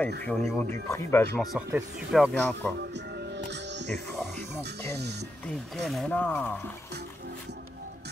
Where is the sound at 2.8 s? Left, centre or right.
Right.